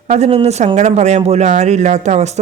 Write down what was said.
അതിനൊന്ന് സങ്കടം പറയാൻ പോലും ആരുമില്ലാത്ത അവസ്ഥ.